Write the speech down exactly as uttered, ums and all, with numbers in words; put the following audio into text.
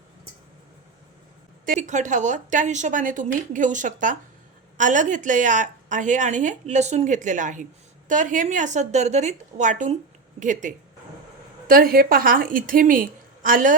ते तिखट हवं त्या हिशोबाने तुम्ही घेऊ शकता. आलं घेतलं आहे आणि हे लसूण घेतलेलं आहे. तर हे मी असं दरदरीत वाटून घेते. तर हे पहा, इथे मी आलं.